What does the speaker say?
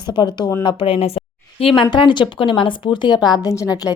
పడుతూ ఉన్నప్పుడైనా సరే ఈ మంత్రాన్ని చెప్పుకొని మనస్ఫూర్తిగా ప్రార్థించినట్లయితే.